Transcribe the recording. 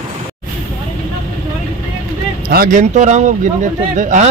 हाँ गिन तो रहा हूँ, गिनने तो दे। हाँ।